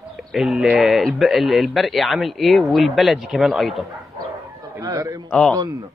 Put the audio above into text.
البرقي عامل إيه والبلدي كمان أيضا؟ البرق سنة.